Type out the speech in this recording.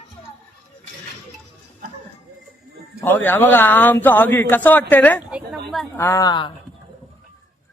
Oggy, हा बघा, हा आमचा ऑगी. कसं वाटतंय रे? एक नंबर. हा.